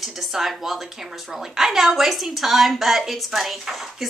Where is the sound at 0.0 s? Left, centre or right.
Centre.